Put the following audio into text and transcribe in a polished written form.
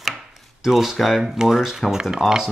Dualsky motors come with an awesome